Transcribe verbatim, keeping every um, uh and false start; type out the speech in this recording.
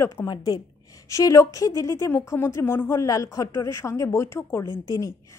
কুমার দেব। সেই লক্ষ্যে দিল্লিতে মুখ্যমন্ত্রী মনোহর লাল খট্টরের সঙ্গে বৈঠক করলেন তিনি।